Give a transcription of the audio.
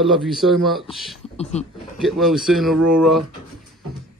I love you so much. Get well soon, Aurora.